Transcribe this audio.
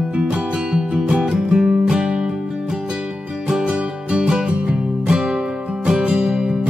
(no speech)